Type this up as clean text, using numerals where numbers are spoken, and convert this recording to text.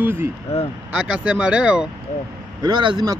Juzi akasema leo lazima.